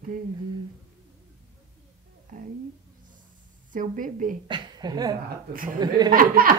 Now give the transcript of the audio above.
Entendi. Aí, seu bebê. Exato, seu bebê.